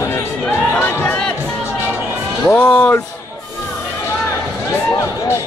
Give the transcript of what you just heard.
Wolf!